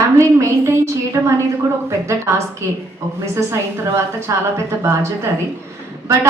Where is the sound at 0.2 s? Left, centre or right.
Right.